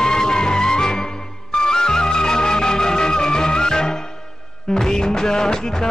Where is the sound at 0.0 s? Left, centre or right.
Centre.